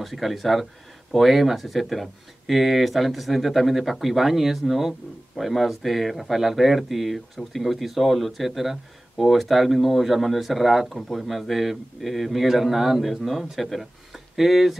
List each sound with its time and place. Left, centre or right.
0.0 s speech: centre